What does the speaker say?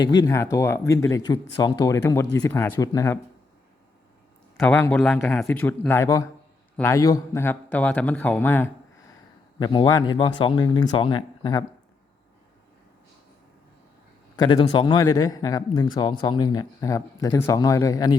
ขวิน5ตัววินเป็นเลขชุด2ตัวได้ทั้งหมด25ชุดนะครับ ถ้าว่างบนรางก็50ชุดหลายบ่หลายอยู่นะครับ แต่ว่าแต่มันเข้ามา แบบเมื่อวานเห็นบ่2112เนี่ยนะครับ ก็ได้ตรง2น้อยเลยเด้นะครับ12 21เนี่ยนะครับได้ถึง2น้อยเลยอันนี้